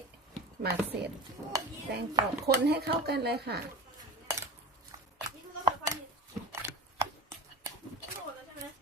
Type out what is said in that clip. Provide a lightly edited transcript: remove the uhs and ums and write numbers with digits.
หมักเสร็จ แป้งกรอบคนให้เข้ากันเลยค่ะ